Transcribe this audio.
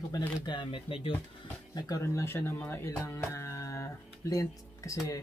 Ko pa nagagamit. Medyo nagkaroon lang siya ng mga ilang lint kasi.